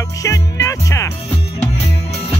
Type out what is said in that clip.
Nutter.